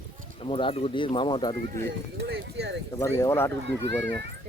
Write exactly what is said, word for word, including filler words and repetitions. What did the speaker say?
நம்மளோட ஆட்டுக்குட்டி, மாமாவோட ஆட்டுக்குட்டி. இந்த பாருங்க, எவ்வளோ ஆட்டுக்குட்டி நிற்கி பாருங்க.